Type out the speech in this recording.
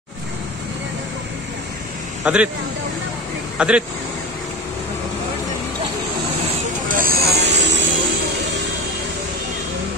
Adrit, Adrit.